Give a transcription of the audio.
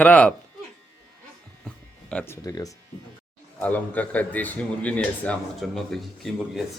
খারাপ? আচ্ছা ঠিক আছে। আলম কাকা দেশি মুরগি নিয়ে এসে আমার জন্য, দেখি কি মুরগি আছে।